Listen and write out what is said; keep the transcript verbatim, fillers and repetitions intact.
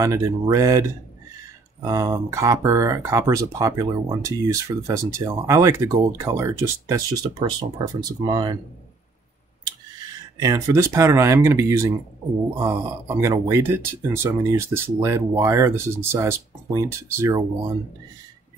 It in red, um, copper. Copper is a popular one to use for the pheasant tail. I like the gold color, just that's just a personal preference of mine. And for this pattern, I am gonna be using, uh, I'm gonna weight it, and so I'm gonna use this lead wire. This is in size point zero one.